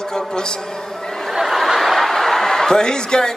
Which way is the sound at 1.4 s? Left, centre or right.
Centre.